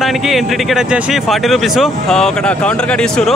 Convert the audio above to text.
దానికి entry ticket వచ్చేసి 40 rupees. ఒక కౌంటర్ కార్డ్ ఇస్తారు.